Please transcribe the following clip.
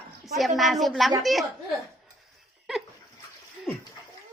เสียบหน้าเสียบหลังติ เสียบโลดเออ